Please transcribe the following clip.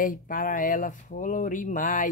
Para ela florir mais.